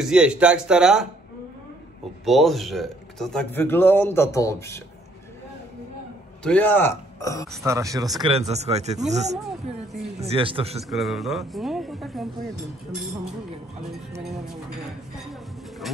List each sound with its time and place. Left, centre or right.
0.0 s speech: centre
2.2 s speech: centre
6.4 s speech: centre
7.5 s speech: centre
10.8 s speech: centre
13.9 s speech: centre